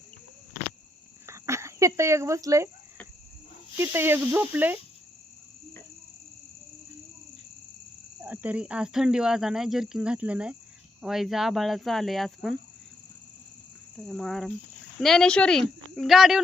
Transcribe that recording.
इथं एक बसलंय, तिथं एक झोपलंय. तरी आज थंडी वाजा नाही, जर्किंग घातलं नाही. वाईजा आभाळाचं आलंय आज पण, त्यामुळे आराम. ज्ञानेश्वरी गाडी.